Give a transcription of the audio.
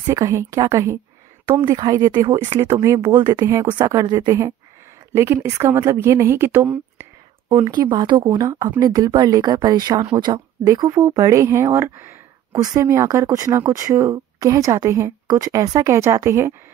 कहें क्या कहें, तुम दिखाई देते हो इसलिए तुम्हें बोल देते हैं, गुस्सा कर देते हैं, लेकिन इसका मतलब ये नहीं कि तुम उनकी बातों को ना अपने दिल पर लेकर परेशान हो जाओ। देखो वो बड़े हैं और गुस्से में आकर कुछ ना कुछ कह जाते हैं, कुछ ऐसा कह जाते हैं।